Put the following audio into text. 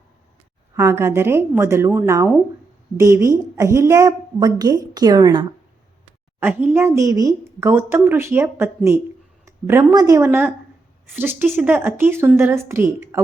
ಹಾಗಾದರೆ ಮೊದಲು ನಾವು ದೇವಿ ಅಹಿಲ್ಯ ಬಗ್ಗೆ ಕೇಳೋಣ. ಅಹಿಲ್ಯಾದೇವಿ ಗೌತಮ್ ಋಷಿಯ ಪತ್ನಿ, ಬ್ರಹ್ಮದೇವನ ಸೃಷ್ಟಿಸಿದ ಅತಿ ಸುಂದರ ಸ್ತ್ರೀ.